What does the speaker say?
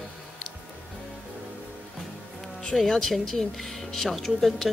所以要前进小猪跟珍。